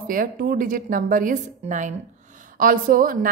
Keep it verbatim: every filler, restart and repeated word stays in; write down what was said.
A two digit number is nine. Also,